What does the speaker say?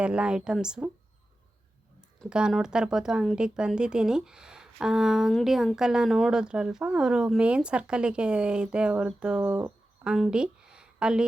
ಎಲ್ಲ ಐಟಮ್ಸು. ಈಗ ನೋಡ್ತಾ ಇರ್ಬೋದು, ಅಂಗಡಿಗೆ ಬಂದಿದ್ದೀನಿ. ಅಂಗಡಿ ಅಂಕಲ್ನ ನೋಡಿದ್ರಲ್ವ, ಅವರು ಮೇನ್ ಸರ್ಕಲಿಗೆ ಇದೆ ಅವ್ರದ್ದು ಅಂಗಡಿ. ಅಲ್ಲಿ.